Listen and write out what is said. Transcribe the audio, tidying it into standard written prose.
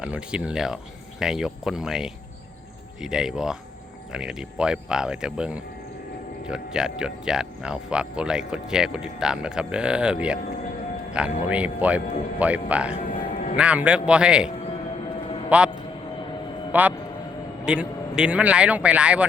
อนุทินแล้วนายกคนใหม่ สิได้บ่อันนี้ก็สิปล่อยปลาไว้แต่เบิ่ง จดจัดจดจัดเอาฝากกดไลค์กดแชร์กดติดตามนะครับเด้อเวียก การบ่มีปล่อยปูปล่อยปลา น้ำเลิกบ่เฮ้ ป๊อบ ป๊อบ ดินมันไหลลงไปหลายบ่